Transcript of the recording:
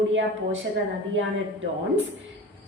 പോഷക നദിയാണ് ടോൺസ്.